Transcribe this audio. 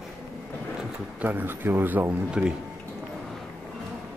Тут Таллинский вокзал внутри.